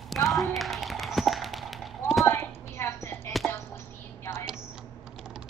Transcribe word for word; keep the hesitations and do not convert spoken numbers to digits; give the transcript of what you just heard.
Gosh, I hate this. Why do we have to end up with these guys?